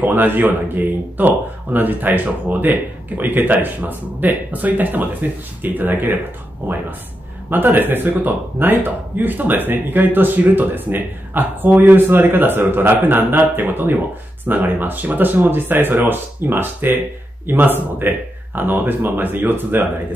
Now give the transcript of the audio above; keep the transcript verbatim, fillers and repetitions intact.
同じような原因と同じ対処法で結構いけたりしますので、そういった人もですね、知っていただければと思います。またですね、そういうことないという人もですね、意外と知るとですね、あ、こういう座り方すると楽なんだってことにもつながりますし、私も実際それを今していますので、あの、別にまあ、別に腰痛ではないです。